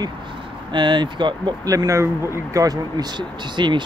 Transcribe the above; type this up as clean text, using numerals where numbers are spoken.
If you got, let me know what you guys want me to see me.